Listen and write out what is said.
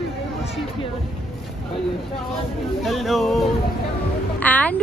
Hello. And